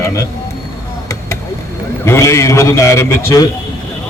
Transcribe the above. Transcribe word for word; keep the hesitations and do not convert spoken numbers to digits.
ആണ്. ജൂലൈ ഇരുപതിന് ആരംഭിച്ച്.